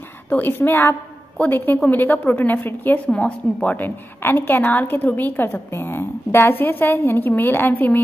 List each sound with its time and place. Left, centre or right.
0.3 s a woman's voice: left